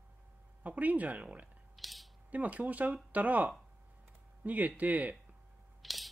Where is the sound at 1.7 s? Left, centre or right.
Centre.